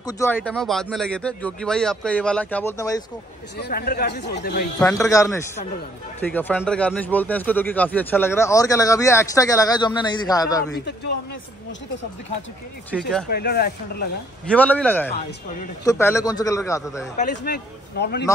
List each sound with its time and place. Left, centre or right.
0.0 s speech: centre
3.5 s speech: left
4.7 s speech: centre
13.3 s speech: left
14.4 s speech: centre
17.4 s speech: left